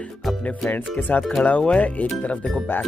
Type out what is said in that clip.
अपने फ्रेंड्स के साथ खड़ा हुआ है। एक तरफ देखो बैक।